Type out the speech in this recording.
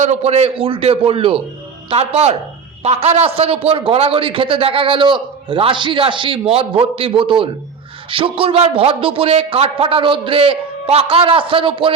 ওপরে উল্টে পড়ল। তারপর পাকা রাস্তার উপর গড়াগড়ি খেতে দেখা গেল রাশি রাশি মদ ভর্তি বোতল। শুক্রবার ভর দুপুরে কাঠফাটা রৌদ্রে পাকা রাস্তার উপরে।